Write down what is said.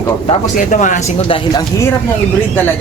Tapos ito mga kasingko, dahil ang hirap niyang i-breed talaga.